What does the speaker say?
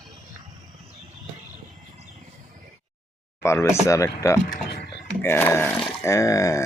পারভেজ আর একটা।